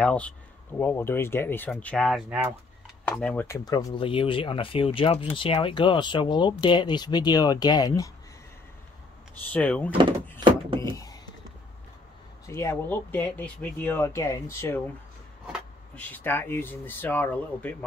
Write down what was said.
Else. But what we'll do is get this on charge now, and then we can probably use it on a few jobs and see how it goes. So we'll update this video again soon. Just let me. So yeah, we'll update this video again soon once you start using the saw a little bit more.